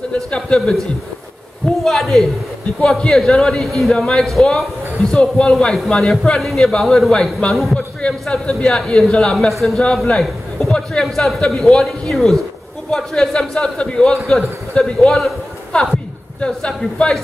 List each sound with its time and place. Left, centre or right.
0.1 s a man's voice: centre
1.9 s a man's voice: centre
7.7 s a man's voice: centre
12.9 s a man's voice: centre
16.3 s a man's voice: centre